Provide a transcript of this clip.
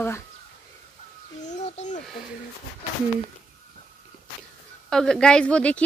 होगा। और गाइस वो देखिए।